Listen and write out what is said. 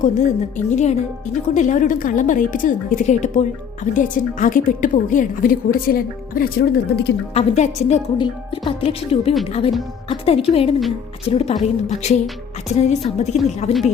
കൊന്നതെന്ന്, എങ്ങനെയാണ് എന്നെ കൊണ്ട് എല്ലാവരോടും കള്ളം പറയിപ്പിച്ചതെന്ന്. ഇത് കേട്ടപ്പോൾ അവന്റെ അച്ഛൻ ആകെ പെട്ടുപോവുകയാണ്. അവന്റെ കൂടെ ചെല്ലാൻ അവൻ അച്ഛനോട് നിർബന്ധിക്കുന്നു. അവന്റെ അച്ഛന്റെ അക്കൗണ്ടിൽ ഒരു 10 ലക്ഷം രൂപയുണ്ട്. അവൻ അത് തനിക്ക് വേണമെന്ന് അച്ഛനോട് പറയുന്നു. പക്ഷേ അച്ഛൻ അതിനെ സമ്മതിക്കുന്നില്ല. അവൻ